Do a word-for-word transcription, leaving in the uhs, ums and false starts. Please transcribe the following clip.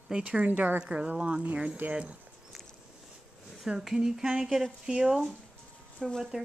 They turned darker, the long hair did. So can you kind of get a feel for what they're